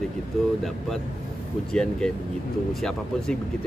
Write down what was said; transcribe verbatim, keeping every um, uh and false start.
Itu dapat pujian kayak begitu. Siapapun sih begitu.